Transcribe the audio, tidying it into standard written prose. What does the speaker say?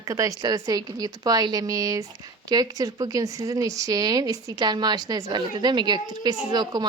Arkadaşlar, sevgili YouTube ailemiz. Göktürk bugün sizin için İstiklal Marşı'nı ezberledi, değil mi Göktürk? Ve size okuma.